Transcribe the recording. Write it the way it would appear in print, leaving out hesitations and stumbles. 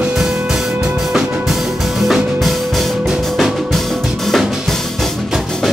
(no speech)